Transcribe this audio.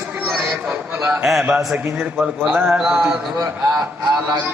করে কলকলা। হ্যাঁ, বা সাকিনের কলকলা। জবর আ।